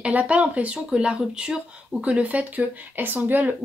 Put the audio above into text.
Elle n'a pas l'impression que la rupture ou que le fait qu'elle s'engueule.